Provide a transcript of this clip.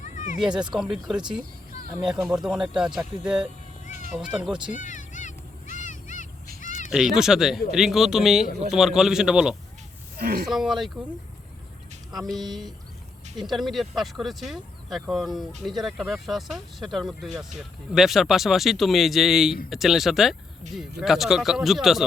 BSS complete করেছি। আমি এখন বর্তমানে একটা চাকরিতে অবস্থান করছি। এই রিঙ্কুর সাথে, রিঙ্কু, তুমি তোমার কোয়ালিফিকেশনটা বলো। আসসালামু আলাইকুম। আমি ইন্টারমিডিয়েট পাশ করেছি, এখন নিজের একটা ব্যবসা আছে, সেটার মধ্যেই আছি আর কি। ব্যবসার পাশাপাশি তুমি এই যে এই চ্যানেলের সাথে জি, কাজ যুক্ত আছো।